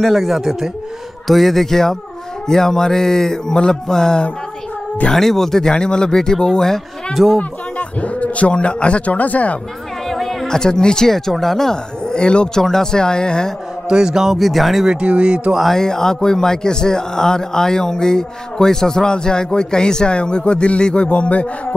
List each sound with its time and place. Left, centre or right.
0.0 s a man's voice: centre
7.2 s speech: centre
8.0 s speech: left
10.0 s a man's voice: centre
13.8 s speech: centre
14.9 s speech: right
15.7 s a man's voice: centre; by 21.7 s left